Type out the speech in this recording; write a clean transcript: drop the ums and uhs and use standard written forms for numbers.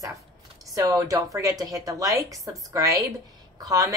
So don't forget to hit the like, subscribe, comment.